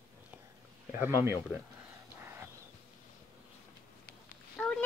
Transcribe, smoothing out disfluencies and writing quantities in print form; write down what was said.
Have mommy open it. Oh.